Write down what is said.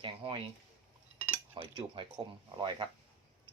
แกงหอย หอยจูบหอยขมอร่อยครับ